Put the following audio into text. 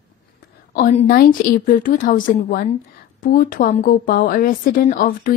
On 9th April 2001, Pu Thuamgopao, a resident of